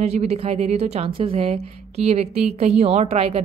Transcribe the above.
Energy भी दिखाई दे रही है, तो चांसेस है कि ये व्यक्ति कहीं और ट्राई करने।